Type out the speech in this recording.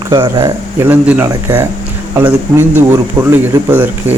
உட்கார, எழுந்து நடக்க அல்லது குனிந்து ஒரு பொருளை எடுப்பதற்கு.